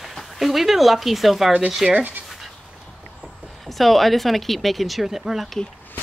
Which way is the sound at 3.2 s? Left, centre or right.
Centre.